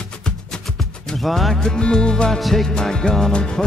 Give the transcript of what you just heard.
And if I could move, I'd take my gun and put